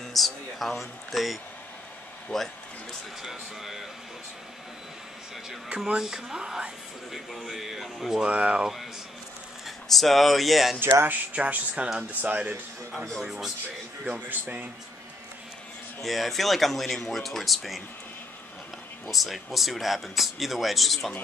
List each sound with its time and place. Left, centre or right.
0.0 s speech: centre
2.3 s a man's voice: left
3.2 s speech: centre
5.9 s speech: centre
7.1 s speech: centre
8.2 s speech: right
9.7 s speech: centre
10.8 s speech: right
11.3 s speech: right
12.9 s speech: centre
13.2 s speech: centre
14.3 s speech: right
16.0 s speech: centre
19.0 s speech: centre